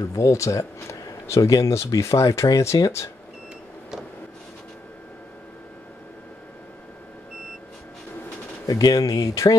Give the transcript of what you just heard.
Volts at. So again, this will be 5 transients. Again, the